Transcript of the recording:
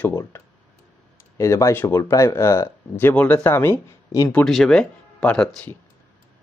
Volt, এই যে 2200 volt প্রায়, যে ভোল্টেজটা আমি ইনপুট হিসেবে পাঠাচ্ছি।